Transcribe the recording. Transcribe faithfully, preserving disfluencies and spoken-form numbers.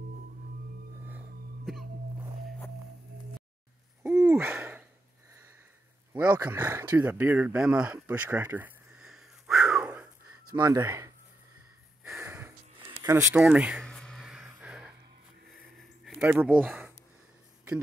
Ooh. Welcome to the Bearded Bama Bushcrafter. Whew. It's Monday. Kind of stormy. Favorable.